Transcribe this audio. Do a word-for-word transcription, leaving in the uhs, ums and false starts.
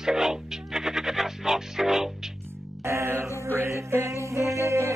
Everything here.